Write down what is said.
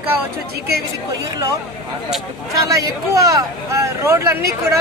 కావచ్చు, జీకే వీధి కొయ్యూరులో చాలా ఎక్కువ రోడ్లన్నీ కూడా.